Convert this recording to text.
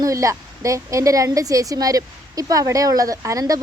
ഒന്നുമില്ല. ദേ എന്റെ രണ്ട് ചേച്ചിമാരും ഇപ്പം അവിടെ ഉള്ളത്.